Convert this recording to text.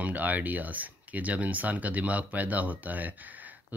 Ideas, कि जब इंसान का दिमाग पैदा होता है। तो।